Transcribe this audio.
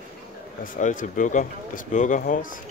Das alte Bürgerhaus.